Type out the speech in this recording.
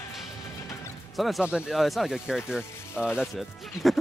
Something, something. It's not a good character. That's it.